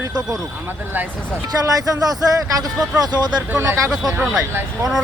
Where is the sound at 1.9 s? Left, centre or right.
Right.